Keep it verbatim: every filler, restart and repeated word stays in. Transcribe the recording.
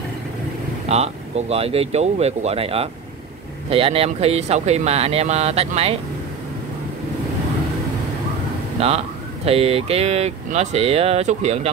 Đó, cuộc gọi ghi chú về cuộc gọi này ở. Thì anh em khi sau khi mà anh em tắt máy đó thì cái nó sẽ xuất hiện trong.